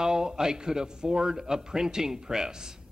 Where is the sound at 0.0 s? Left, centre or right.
Centre.